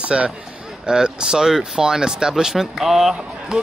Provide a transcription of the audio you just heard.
So fine establishment? Look,